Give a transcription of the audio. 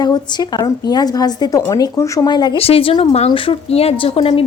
হচ্ছে, কারণ পেঁয়াজ ভাজতে তো অনেকক্ষণ সময় লাগে। সেই জন্য মাংসর পেঁয়াজ যখন আমি